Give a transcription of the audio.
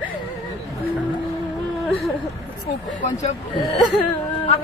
కొంచెం.